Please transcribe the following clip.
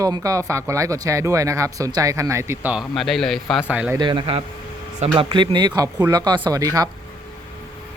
มก็ฝากกดไลค์กดแชร์ด้วยนะครับ สนใจคันไหนติดต่อมาได้เลยฟ้าใสไรเดอร์นะครับสำหรับคลิปนี้ขอบคุณแล้วก็สวัสดีครับ